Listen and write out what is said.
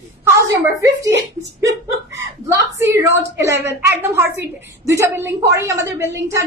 House number 58, Block C, Road 11, একদম হারফিট দুইটা building পরেই আমাদের বিল্ডিংটা।